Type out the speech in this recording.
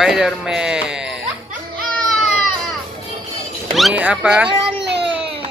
Spider-Man. Ini apa? Iron Man.